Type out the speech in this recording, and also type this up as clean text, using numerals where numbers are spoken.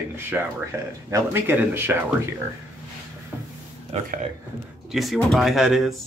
Shower head. Now let me get in the shower here. Okay. Do you see where my head is?